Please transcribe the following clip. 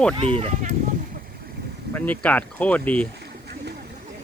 ตรดีเลย บรรยากาศโคตรดี